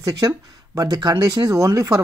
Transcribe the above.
Section, but the condition is only for.